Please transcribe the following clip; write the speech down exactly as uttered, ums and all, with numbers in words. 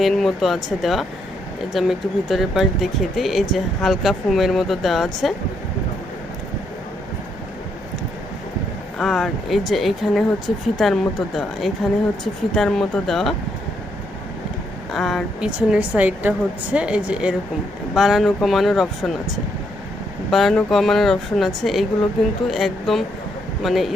এর মতো আছে দেওয়া। এই যে আমি একটু ভিতরের পাশ দেখিয়ে দিই, এই যে হালকা ফোমের মতো দেওয়া আছে। আর এই যে এখানে হচ্ছে ফিতার মতো দেওয়া, এখানে হচ্ছে ফিতার মতো দেওয়া। আর পিছনের সাইডটা হচ্ছে এই যে এরকম বাড়ানো কমানোর অপশন আছে, বাড়ানো কমানোর অপশন আছে। এগুলো কিন্তু একদম মানে।